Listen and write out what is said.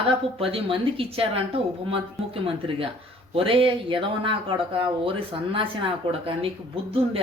దాదాపు 10 మందికి ఇచ్చారంట ఉప ముఖ్యమంత్రిగా. ఒరే ఎదవనా కొడక, ఓరి సన్నాసి నా కొడక, నీకు బుద్ధి ఉంది.